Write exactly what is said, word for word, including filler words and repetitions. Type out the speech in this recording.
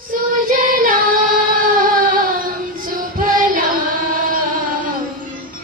सुजलां सुफलां.